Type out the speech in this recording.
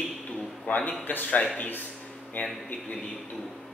To chronic gastritis, and it will lead to